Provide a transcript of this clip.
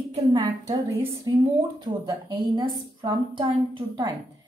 Fecal matter is removed through the anus from time to time.